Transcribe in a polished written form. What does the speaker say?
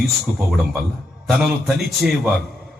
తీసుకుపోవడం వల్ల తనను తలిచేవారు.